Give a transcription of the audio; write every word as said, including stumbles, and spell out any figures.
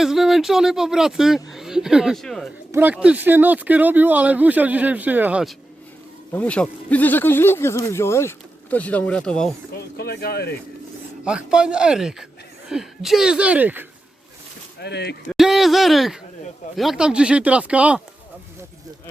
Jest wymęczony po pracy. Nie mam siły. Praktycznie nockę robił, ale musiał dzisiaj przyjechać. No musiał. Widzę, że jakąś linkę sobie wziąłeś. Kto ci tam uratował? Ko kolega Eryk. Ach, pan Eryk. Gdzie jest Eryk? Eryk. Gdzie jest Eryk? Jak tam dzisiaj traska?